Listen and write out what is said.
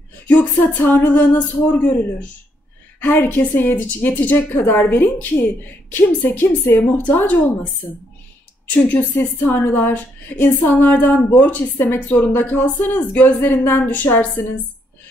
Yoksa tanrılığınız hor görülür. Herkese yetecek kadar verin ki kimse kimseye muhtaç olmasın. Çünkü siz tanrılar insanlardan borç istemek zorunda kalsanız gözlerinden düşersiniz.